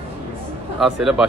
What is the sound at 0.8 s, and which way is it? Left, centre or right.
Speech, centre.